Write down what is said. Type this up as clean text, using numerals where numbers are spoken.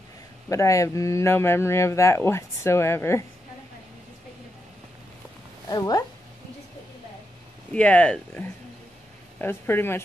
But I have no memory of that whatsoever. Kind of funny. We just put you to bed. What? We just put you to bed. Yeah. That was pretty much.